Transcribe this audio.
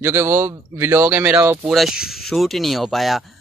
जो कि वो व्लॉग है मेरा वो पूरा शूट ही नहीं हो पाया।